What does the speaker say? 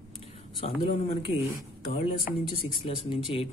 So అందులోనూ మనకి third lesson నుంచి సిక్స్త్ లెసన్ నుంచి ఎయిత్.